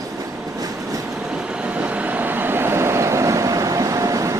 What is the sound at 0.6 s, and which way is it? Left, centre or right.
Vehicle, right.